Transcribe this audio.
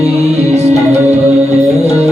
વૈષ્ણવ.